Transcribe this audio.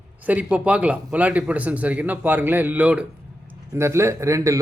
சரி, இப்போ பார்க்கலாம். பொலாரிட்டி ப்ரொடெக்ஷன் சர்க்யூட்னா பாருங்களேன், லோடு இந்த இடத்துல ரெண்டு.